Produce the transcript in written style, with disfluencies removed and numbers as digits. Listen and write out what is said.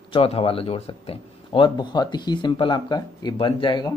चौथा वाला जोड़ सकते हैं। और बहुत ही सिंपल आपका ये बन जाएगा।